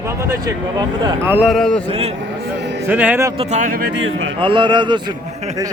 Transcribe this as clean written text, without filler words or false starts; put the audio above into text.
Babamı da çek, babamı da. Allah razı olsun. Seni her hafta takip ediyoruz bak. Allah razı olsun.